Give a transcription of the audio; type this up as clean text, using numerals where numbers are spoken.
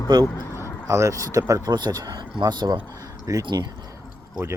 Купив, але всі тепер просять масово літній одяг.